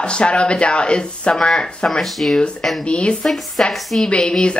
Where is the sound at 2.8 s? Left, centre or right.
Left.